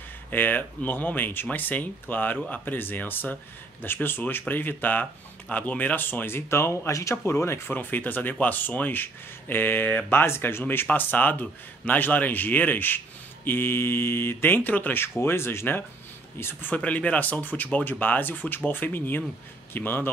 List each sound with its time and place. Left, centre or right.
0.3 s speech: left
6.9 s speech: left
7.6 s speech: left
10.9 s speech: left
16.7 s speech: left